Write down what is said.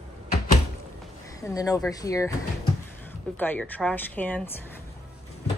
And then over here, we've got your trash cans.